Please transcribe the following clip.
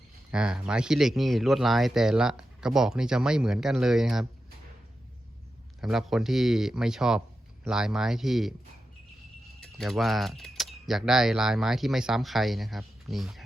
ไม้ขี้เหล็กนี่ลวดลายแต่ละกระบอกนี่จะไม่เหมือนกันเลยนะครับ สำหรับคนที่ไม่ชอบลายไม้ที่ แบบว่า อยากได้ลายไม้ที่ไม่ซ้ำใครนะครับ นี่ครับ